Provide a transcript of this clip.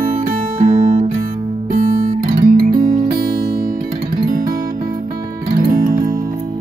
(no speech)